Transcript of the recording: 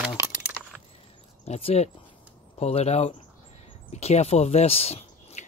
That's it. Pull it out. Be careful of this.